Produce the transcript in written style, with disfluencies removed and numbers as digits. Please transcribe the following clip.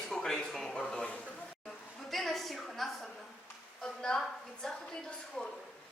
Українському кордоні. Бо ти на всіх у нас одна. Одна від заходу й до сходу.